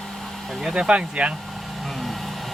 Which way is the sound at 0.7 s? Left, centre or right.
Right.